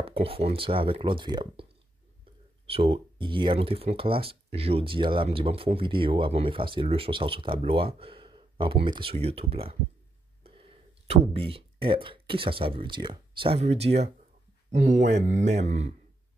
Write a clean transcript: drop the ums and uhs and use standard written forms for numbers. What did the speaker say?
Konfonn sa avèk lòt vèb. So, yè nou te fè yon klas, jodi a la m di ban m fè yon videyo avan m efase leson sa sou tablo a, pou m mete sou YouTube la. To be, être, kisa sa vle di? Sa vle di mwen menm.